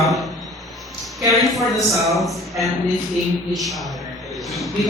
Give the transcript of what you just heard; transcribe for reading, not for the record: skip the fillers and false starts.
Caring for the self and lifting each other.